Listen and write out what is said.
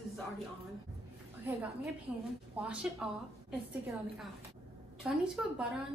This is already on. Okay, I got me a pan. Wash it off and stick it on the eye. Do I need to put butter on?